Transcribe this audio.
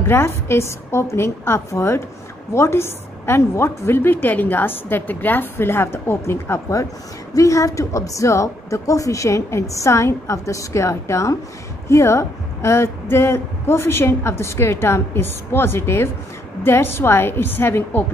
Graph is opening upward. What is and what will be telling us that the graph will have the opening upward? We have to observe the coefficient and sign of the square term. Here the coefficient of the square term is positive, that's why it's having opening.